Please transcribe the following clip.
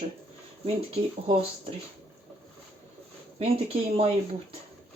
Він такий гострий. Він такий і має бути.